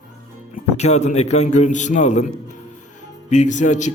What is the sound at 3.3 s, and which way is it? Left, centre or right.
Speech, left.